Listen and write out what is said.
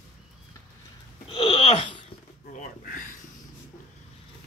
Ugh, Lord.